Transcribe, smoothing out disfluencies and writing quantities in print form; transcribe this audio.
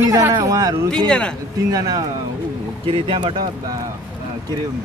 दुईजना उहाँहरू तिनजना के अरे त्यहाँबाट के अरे।